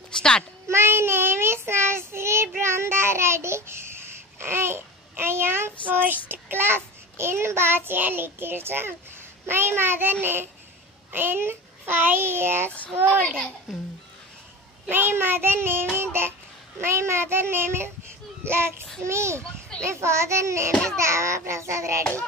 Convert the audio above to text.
Start. My name is Nasri Branda Reddy. I am first class in Basia Little Song. My mother name in 5 years old. My mother name is Lakshmi. My father name is Dava Prasad Reddy.